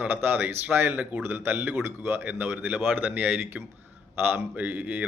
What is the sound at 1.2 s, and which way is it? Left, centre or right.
Speech, right.